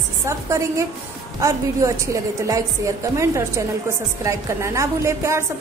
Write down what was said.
सर्व करेंगे। और वीडियो अच्छी लगे तो like, share, comment और चैनल को सब्सक्राइब करना ना भूलें। प्यार।